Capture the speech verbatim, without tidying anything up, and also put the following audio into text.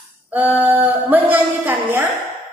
E, menyanyikannya.